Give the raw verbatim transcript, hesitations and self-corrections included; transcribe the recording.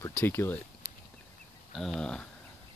Particulate uh,